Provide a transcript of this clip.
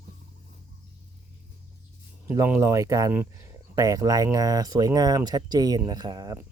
ร่องรอยการแตกลายงาสวยงามชัดเจนนะครับ